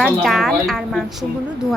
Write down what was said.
ডাল আর মাংসগুলো ধোয়া।